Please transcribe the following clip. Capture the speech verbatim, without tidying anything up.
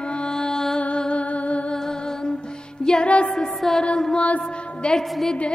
Yarası sarılmaz dertli.